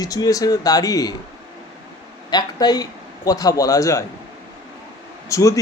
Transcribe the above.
সিচুয়েশনে দাঁড়িয়ে একটাই কথা বলা যায়, যদি।